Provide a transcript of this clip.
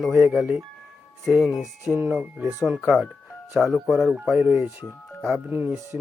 হয়ে গেলে সেই নিশ্চিহ্ন রেশন কার্ড চালু করার উপায় রয়েছে। আপনি নিশ্চিহ্ন।